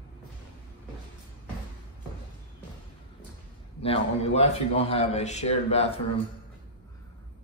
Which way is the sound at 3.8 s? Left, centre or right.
Centre.